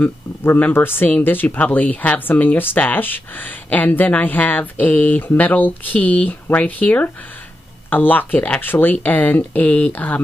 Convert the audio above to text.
Remember seeing this. You probably have some in your stash. And then I have a metal key right here, a locket actually, and a